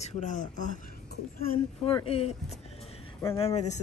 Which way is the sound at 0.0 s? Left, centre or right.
Left.